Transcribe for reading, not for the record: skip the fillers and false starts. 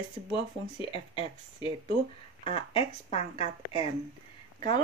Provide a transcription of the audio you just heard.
Sebuah fungsi fx, yaitu ax pangkat n. Kalau